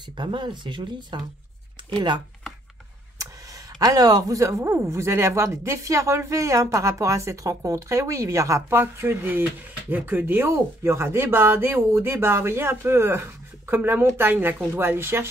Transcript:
C'est pas mal, c'est joli ça. Et là. Alors, vous allez avoir des défis à relever, hein, par rapport à cette rencontre. Et oui, il n'y aura pas que des hauts. Il y aura des bas, des hauts, des bas. Vous voyez, un peu comme la montagne là qu'on doit aller chercher.